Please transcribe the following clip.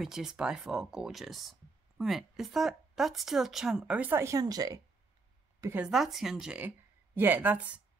Prettiest by far, gorgeous. Wait a minute, is that's still Chang, or is that Hyunjae? Because that's Hyunjae. Yeah, that's...